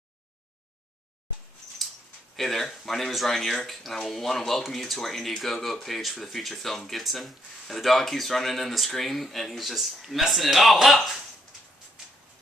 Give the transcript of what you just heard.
Hey there, my name is Ryan Urick, and I want to welcome you to our Indiegogo page for the feature film Gibson. And the dog keeps running in the screen, and he's just messing it all up!